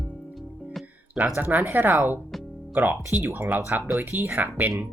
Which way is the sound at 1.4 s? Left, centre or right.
Right.